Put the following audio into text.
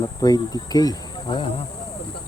Na 20K. Ayan ha.